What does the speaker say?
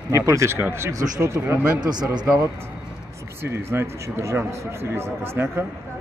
И политически натиск. Защото в момента се раздават субсидии. Знаете, че държавните субсидии закъсняха.